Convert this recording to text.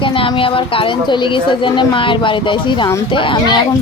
এখানে আমি আবার কারেন্ট চলে গেছে জন্য মায়ের বাড়িতে এসে রাঁধতে। আমি এখন।